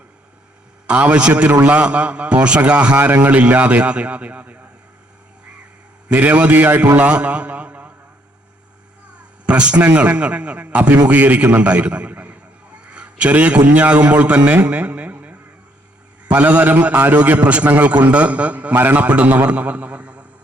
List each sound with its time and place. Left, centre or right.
0.9 s a man's voice: right
6.1 s a man's voice: right
6.9 s a man's voice: right
9.5 s a man's voice: right
18.8 s a man's voice: right
19.0 s a man's voice: right